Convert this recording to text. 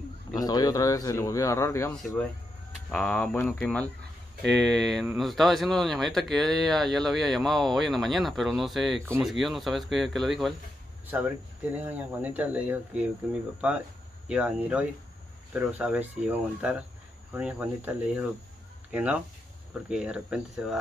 Hasta hoy otra vez se le volvió a agarrar, digamos. Sí, pues. Ah, bueno, qué mal. Nos estaba diciendo doña Juanita que ella ya la había llamado hoy en la mañana, pero no sé cómo siguió, no sabes qué le dijo él. Saber qué le dijo doña Juanita, le dijo que mi papá iba a venir hoy, pero saber si iba a aguantar. Doña Juanita le dijo que no, porque de repente se va.